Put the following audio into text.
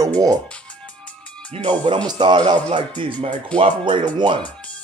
War. You know, but I'm gonna start it off like this, man. Cooperator one.